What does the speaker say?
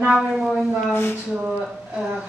Now we're moving on to